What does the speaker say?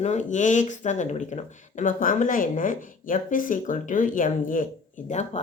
Ax தான் கண்டுபிடிக்கணும். நம்ம ஃபார்முலா என்ன? F is equal to MA. இதுதான்.